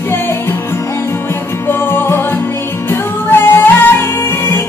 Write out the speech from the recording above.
Shake and we're falling away.